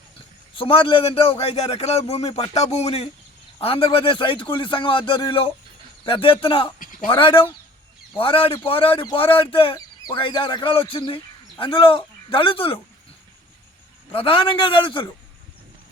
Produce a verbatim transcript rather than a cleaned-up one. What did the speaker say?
సుమారు లేదంటే ఒక ఐదారు ఎకరాల భూమి, పట్టా భూమిని ఆంధ్రప్రదేశ్ రైతు కూలీ సంఘం ఆధ్వర్యంలో పెద్ద ఎత్తున పోరాడాం. పోరాడి పోరాడి పోరాడితే ఒక ఐదారు ఎకరాలు వచ్చింది. అందులో దళితులు, ప్రధానంగా దళితులు.